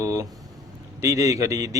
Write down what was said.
Titikkhati.